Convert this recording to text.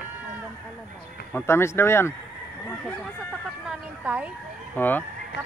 Hanggang kalabaw. Matamis daw yan. Yun nga sa tapat namin, Tay. Oo.